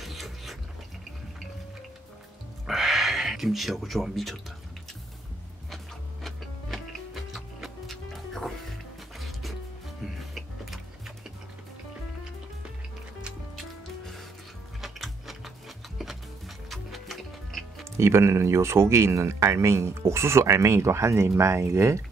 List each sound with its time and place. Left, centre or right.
0.0 s a sound: centre
2.6 s a sound: centre
6.2 s music: centre
13.6 s music: centre
14.8 s gears: centre
16.0 s music: centre
17.9 s speech: right